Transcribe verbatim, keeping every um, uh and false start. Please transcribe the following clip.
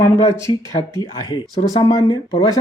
महामंडळाची ख्याती आहे. सर्वसामान्य प्रवाशांना.